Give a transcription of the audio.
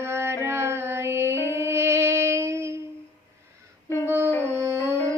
হারায়ে।